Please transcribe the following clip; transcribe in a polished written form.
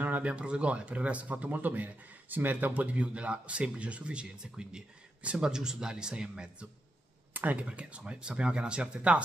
Non abbiamo preso gol, per il resto ha fatto molto bene, si merita un po' di più della semplice sufficienza e quindi mi sembra giusto dargli 6,5. Anche perché insomma sappiamo che ha una certa età.